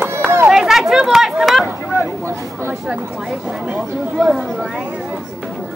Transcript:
There's that two boys, come on. Should I be quiet? Should I?